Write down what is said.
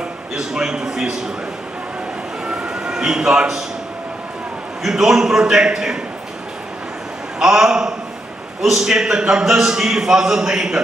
Is going to face your enemy. He guards you. You don't protect him. आप उसके तकद्दुस की हिफाजत नहीं करते।